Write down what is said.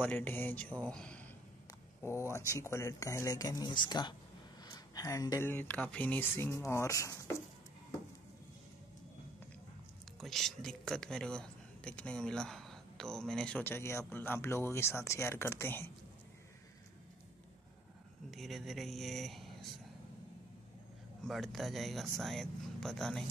Quality है जो वो अच्छी क्वालिटी का है, लेकिन इसका हैंडल का फिनिशिंग और कुछ दिक्कत मेरे को देखने को मिला, तो मैंने सोचा कि आप लोगों के साथ शेयर करते हैं। धीरे धीरे ये बढ़ता जाएगा शायद, पता नहीं।